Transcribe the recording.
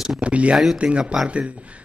su mobiliario, tenga parte.